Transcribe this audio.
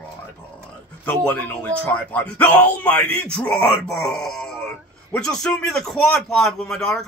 Tripod. The one and only tripod. The almighty tripod! Which will soon be the quad pod when my daughter